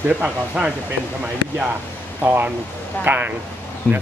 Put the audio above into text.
ศิลปะก่อสร้างจะเป็นสมัยอยุธยาตอนกลาง